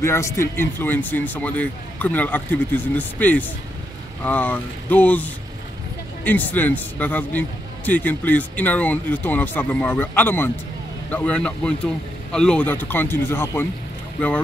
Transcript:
They are still influencing some of the criminal activities in the space. Those incidents that has been taking place in and around the town of Sav-la-Mar, we are adamant that we are not going to allow that to continue to happen. We have a